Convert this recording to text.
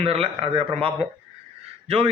தெரில, அது அப்புறம் பார்ப்போம். ஜோவி.